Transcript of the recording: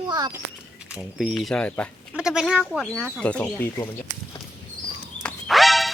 วบ 2 ปีใช่ไป มันจะเป็น5 ขวบนะสอง แต่2 ปีอะ ปีตัวมัน